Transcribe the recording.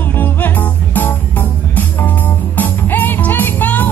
The West. Hey, take my